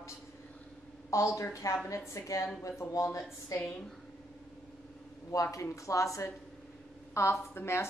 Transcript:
Alder cabinets again with the walnut stain. Walk-in closet off the master.